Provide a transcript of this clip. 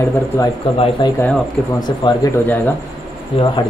Network आपका wifi का है वो आपके फ़ोन से फॉरगेट हो जाएगा, जो हट।